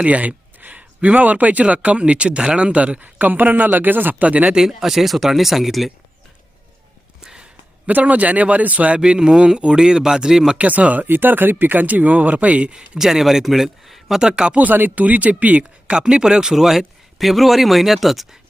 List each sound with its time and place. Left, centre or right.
0.0 s speech: right
3.0 s speech: right
4.1 s speech: right
4.5 s speech: centre
7.9 s speech: right
9.0 s speech: centre
10.6 s speech: right
11.0 s speech: right
13.0 s speech: centre
14.2 s speech: centre
14.5 s speech: right
15.9 s speech: right; by 18.3 s centre